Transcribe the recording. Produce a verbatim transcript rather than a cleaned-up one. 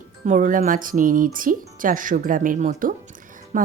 মোরলা মাছ নিয়ে নিয়েছি চারশো গ্রামের মতো।